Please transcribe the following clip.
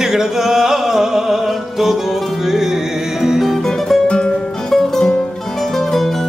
Agradar todo o fim.